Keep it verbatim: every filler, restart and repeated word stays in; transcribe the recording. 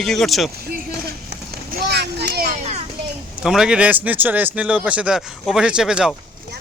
কি করছো? তোমরা কি রেস্ট নিচ্ছ? রেস্ট নিলে ওই পাশে দা- ও পাশে চেপে যাও।